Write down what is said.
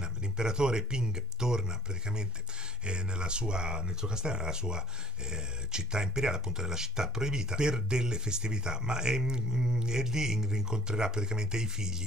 L'imperatore Ping torna praticamente nel suo castello, nella sua città imperiale, appunto nella città proibita, per delle festività, ma e lì rincontrerà praticamente i figli.